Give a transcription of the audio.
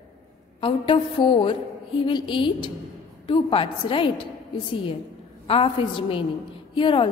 Out of 4, he will eat 2 parts, right? You see here, half is remaining. Here also.